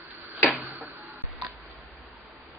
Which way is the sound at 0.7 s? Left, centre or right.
Right.